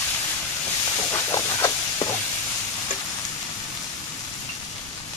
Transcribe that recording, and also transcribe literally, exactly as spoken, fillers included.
(no speech)